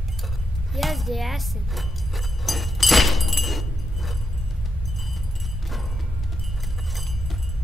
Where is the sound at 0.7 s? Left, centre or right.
Centre.